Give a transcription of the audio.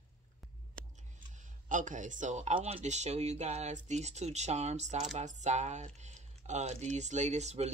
Okay, so I wanted to show you guys these two charms side by side. These latest release.